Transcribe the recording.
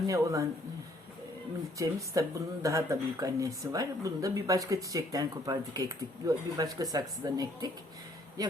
Anne olan minik çiçeğimiz, tabi bunun daha da büyük annesi var. Bunu da bir başka çiçekten kopardık, ektik. Bir başka saksıdan ektik.